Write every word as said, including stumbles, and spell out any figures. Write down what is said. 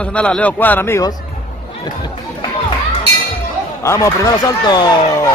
Nacional a Leo Cuadra, amigos. Vamos, primer asalto.